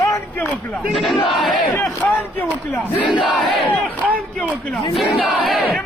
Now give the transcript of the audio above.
खान के वकला जिंदा है, ये खान के वकला जिंदा है, ये खान के वकला जिंदा है।